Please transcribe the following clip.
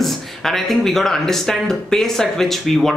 And I think we got to understand the pace at which we want.